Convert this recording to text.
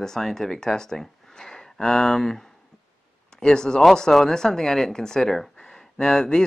The scientific testing. This is also, and this is something I didn't consider. Now, these